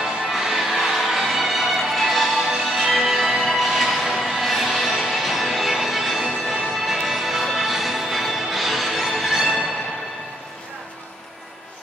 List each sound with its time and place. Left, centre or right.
0.0 s music: centre